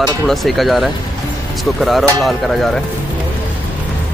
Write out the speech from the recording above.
थोड़ा सेका जा रहा है इसको, करारा और लाल करा जा रहा है।